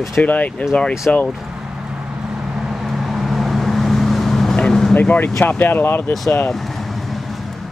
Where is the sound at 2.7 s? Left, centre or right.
Centre.